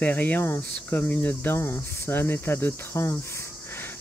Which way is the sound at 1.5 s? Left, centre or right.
Left.